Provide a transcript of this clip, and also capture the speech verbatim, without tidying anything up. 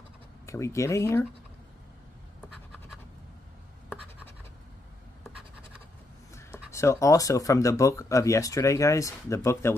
Can we get it here? So also from the book of yesterday, guys, the book that we